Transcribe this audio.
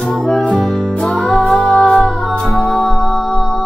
World.